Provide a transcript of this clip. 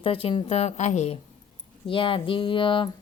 हितचिंतक आहे. या दिव्य.